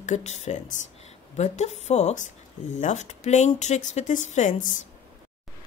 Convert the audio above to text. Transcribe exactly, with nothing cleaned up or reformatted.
Good friends. But the fox loved playing tricks with his friends.